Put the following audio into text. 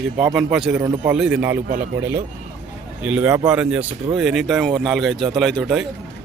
ఇది బాపన్ పాస్, ఇది 2 పాలు, ఇది 4 పాల కోడలు. వీళ్ళు వ్యాపారం చేస్తుంటారు. ఎనీ టైం 4-5 జతలు అవుతుంటాయి.